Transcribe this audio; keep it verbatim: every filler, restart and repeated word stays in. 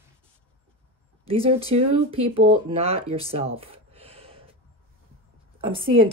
These are two people, not yourself. I'm seeing